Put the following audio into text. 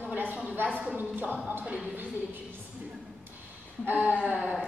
Une relation de vase communicant entre les devises et les publicités.